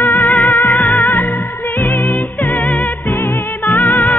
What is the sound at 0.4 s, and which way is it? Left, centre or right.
Music, left.